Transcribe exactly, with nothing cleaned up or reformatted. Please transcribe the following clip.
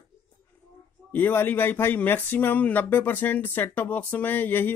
ये वाली wifi maximum नब्बे percent set top box में यही।